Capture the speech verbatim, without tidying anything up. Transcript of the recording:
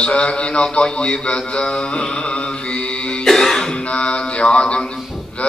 مساكن طيبة في جنات عدن.